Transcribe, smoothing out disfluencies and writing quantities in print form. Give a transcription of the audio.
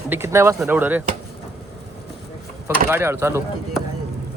डिकीत नाही बसणार एवढं रे, फक्त गाडी हळू चालू.